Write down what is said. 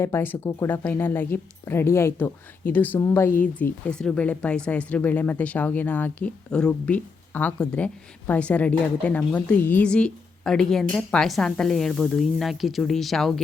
ಪಾಯಸಕ್ಕೂ ಕೂಡ ಫೈನಲಾಗಿ ರೆಡಿ ಆಯಿತು. ಇದು ತುಂಬ ಈಸಿ. ಹೆಸರುಬೇಳೆ ಪಾಯಸ, ಹೆಸರುಬೇಳೆ ಮತ್ತು ಶಾವಿಗೆನ ಹಾಕಿ ರುಬ್ಬಿ ಹಾಕಿದ್ರೆ ಪಾಯಸ ರೆಡಿ ಆಗುತ್ತೆ. ನಮಗಂತೂ ಈಸಿ ಅಡುಗೆ ಅಂದರೆ ಪಾಯಸ ಅಂತಲೇ ಹೇಳ್ಬೋದು. ಇನ್ನು ಕಿಚಡಿ, ಶಾವಿಗೆ.